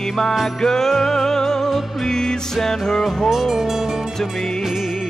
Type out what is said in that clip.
My girl, please send her home to me.